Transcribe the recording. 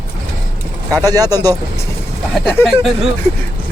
काटा ज्या तो. काय करू?